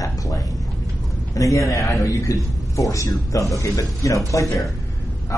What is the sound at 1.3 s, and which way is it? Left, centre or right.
A man's voice, left.